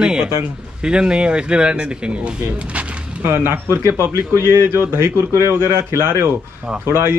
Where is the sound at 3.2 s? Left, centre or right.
Right.